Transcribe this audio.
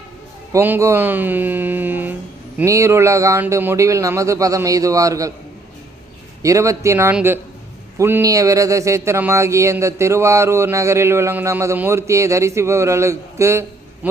பொங்கும் நீருலகாண்டு முடிவில் நமது பதம் எய்துவார்கள். 24. புண்ணிய விரத சேத்திரமாகிய இந்த திருவாரூர் நகரில் விளங்கும் நமது மூர்த்தியை தரிசிப்பவர்களுக்கு.